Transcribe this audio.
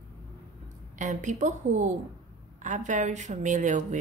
And people who are very familiar